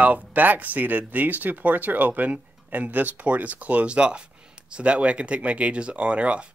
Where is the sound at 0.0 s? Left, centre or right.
Right.